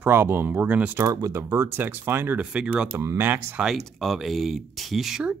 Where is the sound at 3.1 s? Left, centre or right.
Right.